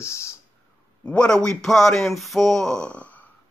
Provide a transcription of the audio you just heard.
What are we partying for?